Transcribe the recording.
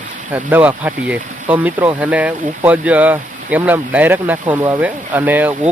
દવા ફાટી જાય. તો મિત્રો, એને ઉપજ એમના ડાયરેક્ટ નાખવાનું આવે અને.